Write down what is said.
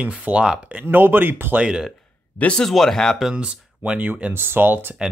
Flop. Nobody played it. This is what happens when you insult and